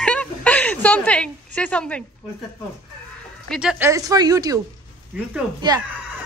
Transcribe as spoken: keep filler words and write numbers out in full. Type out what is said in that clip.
Something. Say something. What's that for? You just, uh, it's for YouTube. YouTube. Yeah.